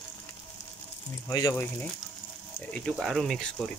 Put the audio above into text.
হৈ যাব এইখিনি। এইটোক আৰু মিক্স কৰিম।